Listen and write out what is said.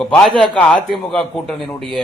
பாஜக அதிமுக கூட்டணியினுடைய.